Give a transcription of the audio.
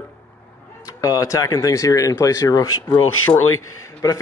Tacking things here in place here real, real shortly. But I